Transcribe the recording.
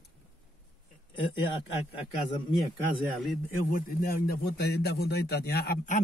A casa, minha casa é ali, eu vou, ainda vou dar uma entradinha. A